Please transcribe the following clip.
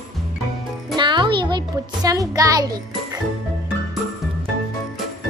Now we will put some garlic.